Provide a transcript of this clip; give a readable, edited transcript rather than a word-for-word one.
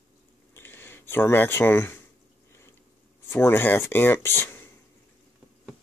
So our maximum 4.5 amps.